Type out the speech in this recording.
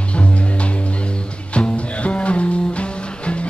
Yeah.